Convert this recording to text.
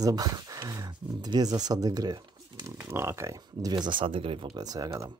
Dwie zasady gry. No okej. Dwie zasady gry w ogóle, co ja gadam.